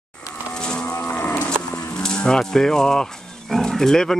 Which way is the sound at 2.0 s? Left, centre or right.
Centre.